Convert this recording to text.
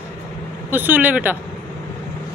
कुसू ले बेटा।